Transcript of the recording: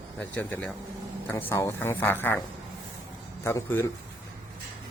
น่าจะเชื่อมเสร็จแล้ว ทั้งเสาทั้งฝาข้าง ทั้งพื้น